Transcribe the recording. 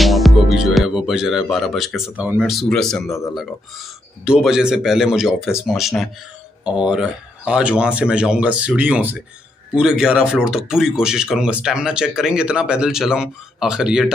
आपको अभी जो है वो बज रहा है 12:57, सूरज से अंदाज़ा लगाओ। 2 बजे से पहले मुझे ऑफिस पहुंचना है और आज वहाँ से मैं जाऊँगा सीढ़ियों से पूरे 11 फ्लोर तक, पूरी कोशिश करूँगा। स्टेमिना चेक करेंगे, इतना पैदल चला हूँ आखिर ये।